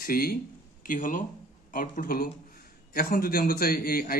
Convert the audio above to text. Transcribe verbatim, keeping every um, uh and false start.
Three কি হলো? Output হলো। এখন যদি আমরা চাই এই।